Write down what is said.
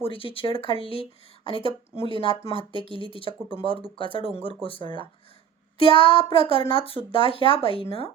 पोरीची छेड काढली आणि त्या मुलीनं आत्महत्या केली, तिच्या कुटुंबावर दुःखाचा डोंगर कोसळला. त्या प्रकरणात सुद्धा ह्या बाईनं.